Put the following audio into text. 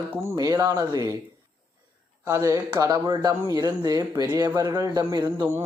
மேலானது. அது கடவுளிடம் இருந்து பெரியவர்களிடமிருந்தும்.